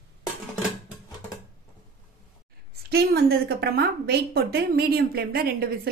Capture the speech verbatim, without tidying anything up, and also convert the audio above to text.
Steam வந்ததுக்கு அப்புறமா wait போட்டு மீடியம் ஃப்ளேமில் ரெண்டு விசில்.